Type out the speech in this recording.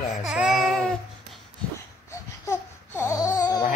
Là sao? Rồi.